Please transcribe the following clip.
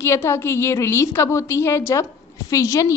किया था कि ये रिलीज कब होती है, जब फिजन।